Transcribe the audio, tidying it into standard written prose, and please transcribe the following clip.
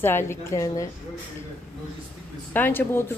Özelliklerini. Bence Bodrum.